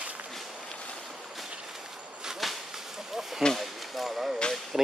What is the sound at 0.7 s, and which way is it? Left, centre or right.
Boat, left.